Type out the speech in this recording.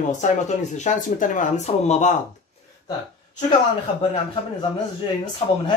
Simultaneously، شو يعني simultaneously؟ عم نسحبهم مع بعض. طيب، شو كمان عم يخبرني؟ عم يخبرني إذا عم نجي نسحبه من هاي.